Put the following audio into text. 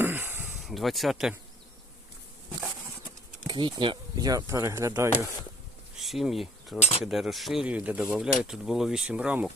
20 квітня я переглядаю сім'ї, трошки де розширюю, де додаю. Тут було 8 рамок.